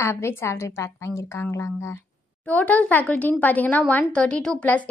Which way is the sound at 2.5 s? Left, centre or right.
Left.